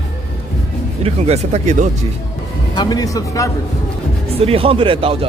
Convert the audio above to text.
이렇게 그냥 세탁기에 넣었지. How many subscribers? 300,000.